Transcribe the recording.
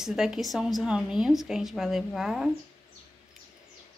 Esses daqui são os raminhos que a gente vai levar.